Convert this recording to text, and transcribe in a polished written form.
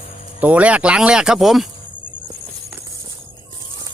ตัวแรกหลังแรกครับผม